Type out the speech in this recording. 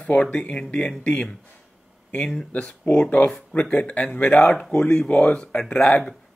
For the Indian team in the sport of cricket, and Virat Kohli was a drag.